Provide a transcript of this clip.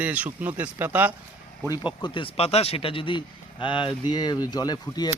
শুকনো তেজপাতা, পরিপক্ক তেজপাতা, সেটা যদি দিয়ে জলে ফুটিয়ে।